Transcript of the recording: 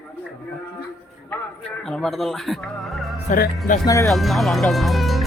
కనపడతల్లా. సరే, దర్శనం వెళ్తున్నాం, లోనికి వెళ్తున్నాం.